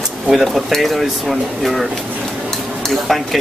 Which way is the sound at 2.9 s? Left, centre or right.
Centre.